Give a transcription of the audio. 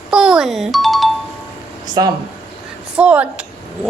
Spoon. ส้อม Fork.